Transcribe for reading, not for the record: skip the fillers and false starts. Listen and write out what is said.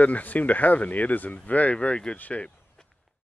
Doesn't seem to have any. It is in very, very good shape.